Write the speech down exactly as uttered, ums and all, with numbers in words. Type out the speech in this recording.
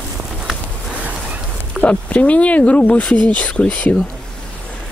Пап, применяй грубую физическую силу.